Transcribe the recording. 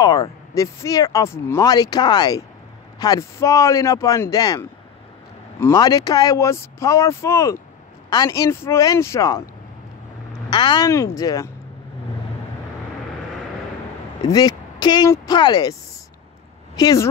The fear of Mordecai had fallen upon them. Mordecai was powerful and influential, and the king palace, his